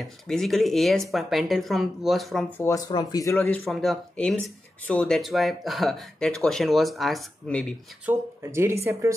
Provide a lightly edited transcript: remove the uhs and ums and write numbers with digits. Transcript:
Basically, A.S. Pentel was from physiologist from the AIIMS, so that's why that question was asked maybe. So J receptors.